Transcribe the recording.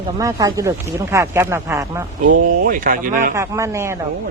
ก็มาคักจะดอกขีนคักจับหน้าผากเนาะ โอ้ย คักอยู่ มาคักมาแน่ดอก โอ้